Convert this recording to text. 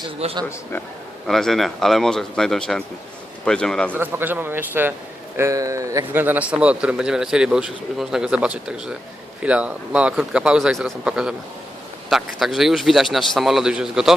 Się zgłasza? Coś? Nie. Na razie nie, ale może znajdą się chętni. Pojedziemy razem. Zaraz pokażemy wam jeszcze, jak wygląda nasz samolot, którym będziemy lecieli, bo już można go zobaczyć, także chwila, mała, krótka pauza i zaraz wam pokażemy. Tak, także już widać nasz samolot, już jest gotowy.